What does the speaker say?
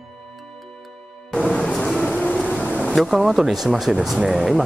旅館を後にしましてですね、今。